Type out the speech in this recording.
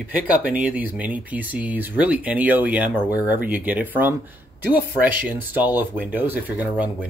You pick up any of these mini PCs, really any OEM or wherever you get it from, do a fresh install of Windows if you're going to run Windows.